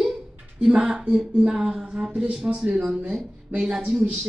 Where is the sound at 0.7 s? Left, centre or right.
Centre.